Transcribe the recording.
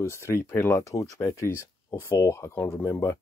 It was 3 penlight torch batteries, or 4, I can't remember.